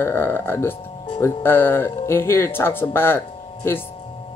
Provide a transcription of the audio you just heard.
In here it talks about his.